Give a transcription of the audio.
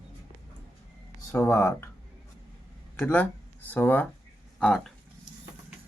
8:15. કેટલા? 8:15.